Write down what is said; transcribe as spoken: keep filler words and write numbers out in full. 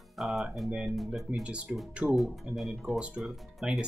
Uh, and then let me just do two, and then it goes to ninety.